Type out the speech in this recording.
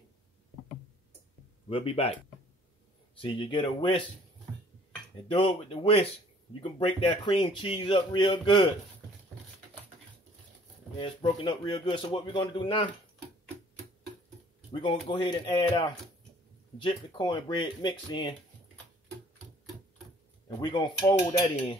We'll be back. See, you get a whisk and do it with the whisk. You can break that cream cheese up real good. Yeah, it's broken up real good. So what we're going to do now, we're going to go ahead and add our Jiffy cornbread mix in. And we're going to fold that in.